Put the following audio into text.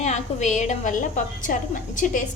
ఆకు వేయడం వల్ల పప్పుచారు మంచి టేస్ట్.